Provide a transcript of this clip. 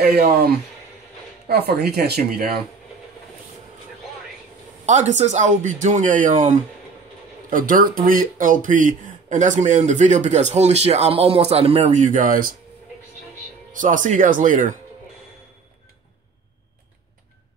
Oh fuck, he can't shoot me down. I guess I will be doing a Dirt 3 LP, and that's gonna be end the video because holy shit, I'm almost out of memory, you guys. So I'll see you guys later.